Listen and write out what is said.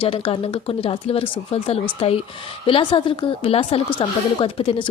సంచారం కారణంగా కొన్ని రాశుల వారికి శుభఫలితాలు వస్తాయి. విలాసాలకు సంపదలకు అధిపతి అయిన.